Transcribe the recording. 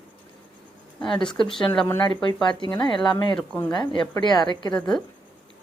டிஸ்கிரிப்ஷனில் முன்னாடி போய் பார்த்தீங்கன்னா எல்லாமே இருக்குங்க. எப்படி அரைக்கிறது.